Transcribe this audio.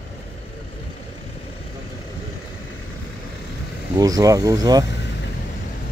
Gužva, gužva.